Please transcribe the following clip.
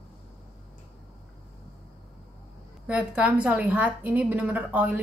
Lihat, kalian bisa lihat ini bener-bener oily.